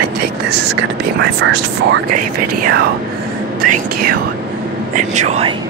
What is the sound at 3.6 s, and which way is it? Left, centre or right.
Speech, right.